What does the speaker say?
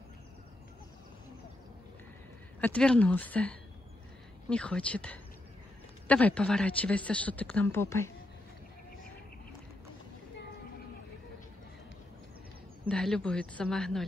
Отвернулся. Не хочет. Давай поворачивайся, что ты к нам попой. Да, любуется магнолией.